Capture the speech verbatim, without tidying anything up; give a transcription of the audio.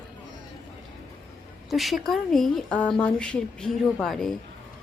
তো সে কারণেই মানুষের ভিড়ও বাড়ে।